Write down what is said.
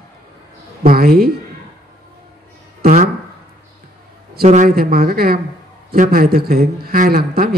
7, 8. Sau đây thầy mời các em xem thầy thực hiện hai lần 8.